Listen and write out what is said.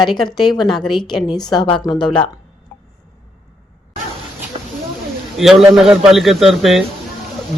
कार्यकर्ते व नागरिक यांनी सहभाग नोंदवला. येवला नगरपालिकेतर्फे.